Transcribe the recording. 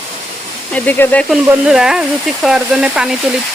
এদিকে দেখুন বন্ধুরা, লুচি খাওয়ার জন্য পানি তুলিচ্ছে।